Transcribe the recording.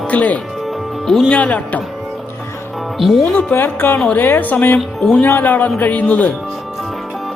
പാർക്കിലെ ഊഞ്ഞാലാട്ടം. 3 പേർക്കാണ് ഒരേ സമയം ഊഞ്ഞാലാടാൻ കഴിയുന്നത്.